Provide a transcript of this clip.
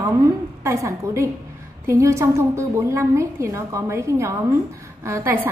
Nhóm tài sản cố định thì như trong thông tư 45 ấy thì nó có mấy cái nhóm tài sản.